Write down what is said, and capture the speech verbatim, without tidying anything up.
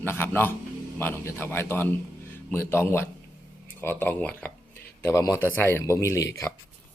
นะครับเนาะบ่าวหนองจะถวายตอน มือตองวด ขอตองวดครับ แต่ว่ามอเตอร์ไซค์น่ะบ่มีเลขครับ